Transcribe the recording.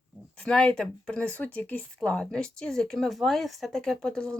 Знаєте, принесуть якісь складності, з якими ви все-таки.